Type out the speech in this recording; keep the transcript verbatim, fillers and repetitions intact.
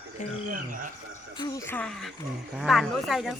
เออ นี่ค่ะ บ้านหนูใส่จัง